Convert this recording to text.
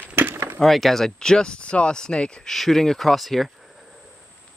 Alright guys, I just saw a snake shooting across here.